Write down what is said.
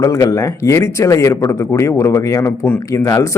குடல்களில் எரிச்சலை ஏற்படுத்தக்கூடிய ஒரு வகையான புண். இந்த அல்சர்.